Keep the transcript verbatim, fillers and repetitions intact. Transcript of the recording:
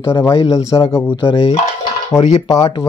है भाई, ललसरा कबूतर है और ये पार्ट।